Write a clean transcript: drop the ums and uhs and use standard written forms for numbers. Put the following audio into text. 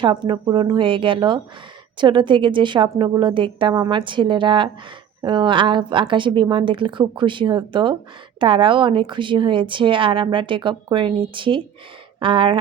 স্বপ্ন পূরণ হয়ে গেল। ছোট থেকে যে স্বপ্নগুলো দেখতাম, আমার ছেলেরা আকাশে বিমান দেখলে খুব খুশি হতো, তারাও অনেক খুশি হয়েছে। আর আমরা টেক অফ করে নিচ্ছি। আর।